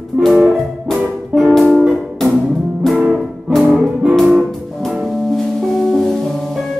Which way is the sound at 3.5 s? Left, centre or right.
Centre.